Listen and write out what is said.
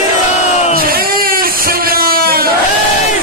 Jai Sriram.